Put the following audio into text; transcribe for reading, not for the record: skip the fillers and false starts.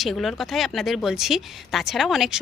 সেগুলোর কথাই আপনাদের বলছি। তাছাড়াও অনেক।